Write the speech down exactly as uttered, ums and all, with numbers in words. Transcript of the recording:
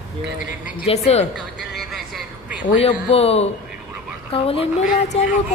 జసు, ఓయబ్బో, కవలెన్నో రాజావు.